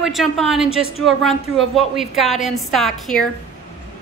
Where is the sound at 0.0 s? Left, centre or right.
Centre.